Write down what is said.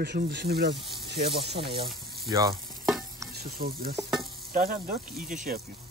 Şunun dışını biraz şeye bassana ya. Ya. Dışı soğuk biraz. İstersen dök, iyice şey yapayım.